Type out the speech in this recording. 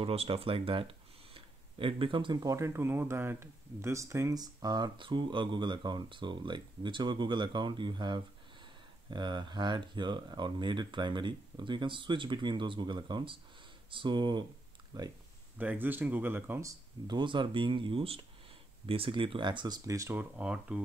Or stuff like that. It becomes important to know that these things are through a Google account. So like whichever Google account you have had here or made it primary, so you can switch between those Google accounts. So like the existing Google accounts, those are being used basically to access Play Store or to